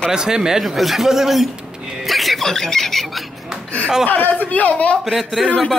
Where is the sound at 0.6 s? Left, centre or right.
Centre.